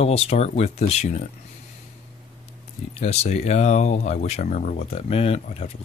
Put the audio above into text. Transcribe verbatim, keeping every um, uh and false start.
We'll start with this unit. The S A L, I wish I remember what that meant. I'd have to look.